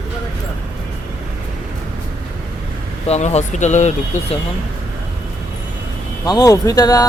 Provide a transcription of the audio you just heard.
তো আমরা হসপিটালে ঢুকতেছি এখন। মামু ফিতাটা।